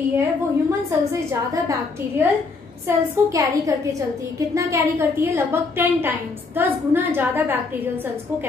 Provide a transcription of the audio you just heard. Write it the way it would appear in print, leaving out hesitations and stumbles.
है वो human cell से ज्यादा बैक्टीरियल सेल्स को कैरी करके चलती है। कितना कैरी करती है? लगभग 10 टाइम्स, 10 गुना ज्यादा बैक्टीरियल सेल्स को।